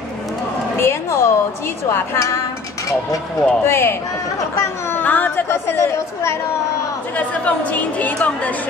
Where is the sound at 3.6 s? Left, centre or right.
Left.